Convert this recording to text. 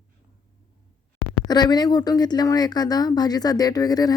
रवीने घोटून घेतल्यामुळे एखादा भाजीचा देठ वगैरे.